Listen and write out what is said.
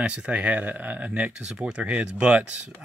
Nice if they had a neck to support their heads, but